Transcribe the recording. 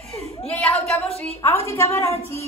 Jej, ahoj kamoši. Ahojte kamaráti.